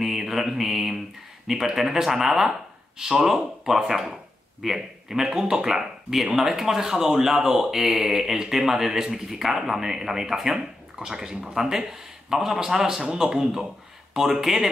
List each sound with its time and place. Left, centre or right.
0.0 s mantra: centre
1.5 s a man's voice: centre
5.3 s speech: right